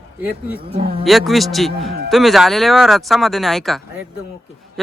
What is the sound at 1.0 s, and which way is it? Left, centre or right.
A man's voice, centre.